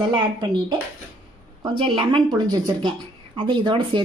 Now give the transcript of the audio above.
இதெல்லாம் ஆட் பண்ணிவிட்டு கொஞ்சம் லெமன் புழிஞ்சு வச்சுருக்கேன், அதை இதோடு சேர்த்து.